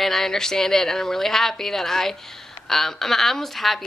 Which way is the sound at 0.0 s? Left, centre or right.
Centre.